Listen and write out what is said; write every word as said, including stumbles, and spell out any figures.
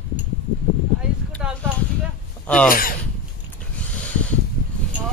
इसको डालता हूँ, ठीक है। हाँ।